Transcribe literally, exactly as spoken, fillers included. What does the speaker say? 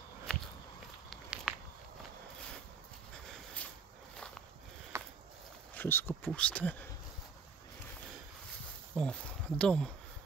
Wszystko puste. O, dom.